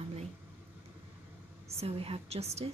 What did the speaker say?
So we have justice.